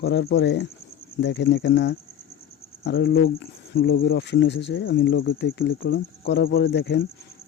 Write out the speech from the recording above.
করার পরে দেখেন এখানে আরও লোগোর অপশন এসেছে, আমি লোগোতে ক্লিক করলাম। করার পরে দেখেন।